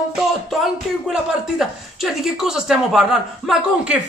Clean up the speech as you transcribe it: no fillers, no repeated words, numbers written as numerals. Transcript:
98 anche in quella partita. Cioè, di che cosa stiamo parlando? Ma con che